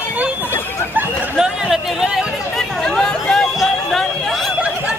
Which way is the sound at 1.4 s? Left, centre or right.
Centre.